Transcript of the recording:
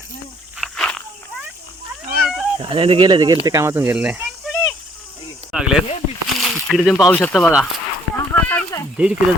आणि ते गेले, ते गेले, ते कामातून गेले लागले. इकडे तुम्ही पाहू शकता बघा, 1.5 किलो.